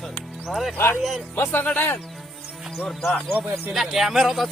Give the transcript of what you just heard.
ખરેખર યાર. મસ્ત સંકટ આયા. જોરદાર. એટલે કેમેરો તો.